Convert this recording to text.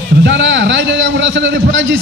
Sementara rider yang berasal dari Prancis.